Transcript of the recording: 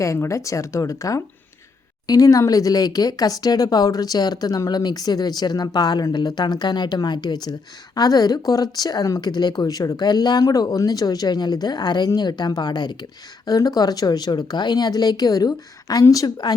കൂടെ ചേർത്ത് കൊടുക്കാം. ഇനി നമ്മളിതിലേക്ക് കസ്റ്റേർഡ് പൗഡർ ചേർത്ത് നമ്മൾ മിക്സ് ചെയ്ത് വെച്ചിരുന്ന പാലുണ്ടല്ലോ, തണുക്കാനായിട്ട് മാറ്റി വെച്ചത്, അതൊരു കുറച്ച് നമുക്കിതിലേക്ക് ഒഴിച്ചു കൊടുക്കുക. എല്ലാം കൂടെ ഒന്നിച്ച് ഒഴിച്ചു കഴിഞ്ഞാൽ ഇത് അരഞ്ഞ് കിട്ടാൻ പാടായിരിക്കും. അതുകൊണ്ട് കുറച്ച് ഒഴിച്ചു കൊടുക്കുക. ഇനി അതിലേക്ക് ഒരു 5